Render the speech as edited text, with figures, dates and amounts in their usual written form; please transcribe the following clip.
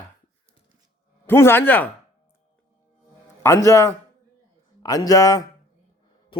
동수 앉아. 앉아. 앉아.